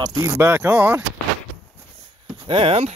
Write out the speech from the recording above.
Pop these back on. And